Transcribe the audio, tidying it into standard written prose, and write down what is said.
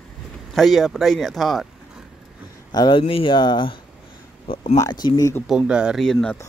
ហើយប្តីអ្នកថតឥឡូវនេះម៉ាក់ជីមីកំពុងតែរៀន។